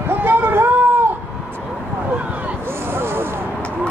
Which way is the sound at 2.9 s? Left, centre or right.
Right.